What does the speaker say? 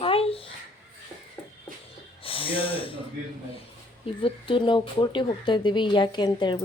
Hi, ಇವತ್ತು ನಾವು ಕೋರ್ಟಿಗೆ ಹೋಗ್ತಾ ಇದ್ದೀವಿ. ಯಾಕೆ ಅಂತ ಹೇಳ್ಬಿಟ್ಟು.